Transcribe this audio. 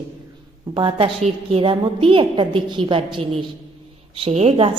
বাতাসের কেরামতি একটা দেখিবার জিনিস। সে গাছ।